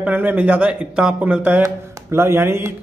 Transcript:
Panel में मिल जाता है, इतना आपको मिलता है, यानी कि।